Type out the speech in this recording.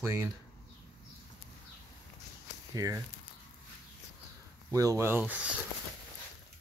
Clean here. Wheel wells.